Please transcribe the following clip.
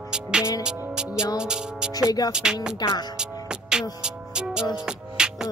Than your trigger finger.